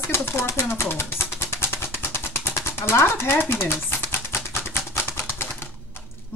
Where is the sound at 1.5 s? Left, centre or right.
Left.